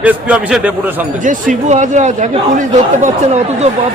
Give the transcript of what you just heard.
SP অফিসে deputation দেব। যে শিবু হাজরা, যাকে পুলিশ ধরতে পারছে না, অথচ।